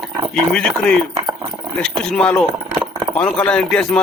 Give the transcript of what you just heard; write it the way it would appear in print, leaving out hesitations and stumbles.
ఈ మ్యూజిక్ని నెక్స్ట్ సినిమాలో పవన్ కళ్యాణ్ ఎన్టీఆర్ సినిమా.